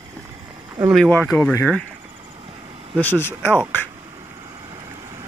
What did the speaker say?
And let me walk over here. This is elk.